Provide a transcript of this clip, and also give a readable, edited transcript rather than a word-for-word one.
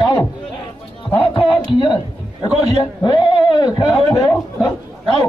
Kaũ. Kakokie. Ĩkokie. Kaũ. Kaũ.